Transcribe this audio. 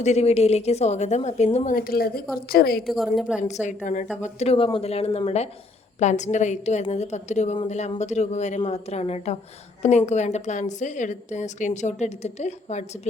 പുതിയൊരു വീഡിയോയിലേക്ക് സ്വാഗതം. അപ്പോൾ ഇന്നും വന്നിട്ടുള്ളത് കുറച്ച് റേറ്റ് കുറഞ്ഞ പ്ലാന്റ്സ് ആയിട്ടാണ് കേട്ടോ. 10 രൂപ മുതലാണ് നമ്മുടെ പ്ലാന്റ്സിന്റെ റേറ്റ് വരുന്നത്. 10 രൂപ മുതൽ 50 രൂപ വരെ മാത്രമാണ് കേട്ടോ. അപ്പോൾ നിങ്ങൾക്ക് വേണ്ട പ്ലാന്റ്സ് എടുത്ത് സ്ക്രീൻഷോട്ട് എടുത്തിട്ട് വാട്സപ്പിൽ.